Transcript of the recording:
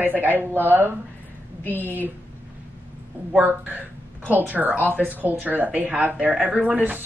Like, I love the work culture, office culture that they have there. Everyone is